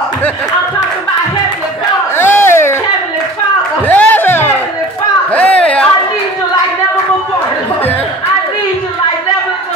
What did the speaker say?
I'm talking about Heavenly Father. Hey. Heavenly Father. Yeah. Heavenly Father. Hey. I need you like never before. Yeah. I need you like never.